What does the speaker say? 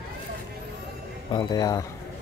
Vâng thì.